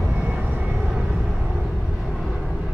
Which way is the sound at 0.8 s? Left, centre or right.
Centre.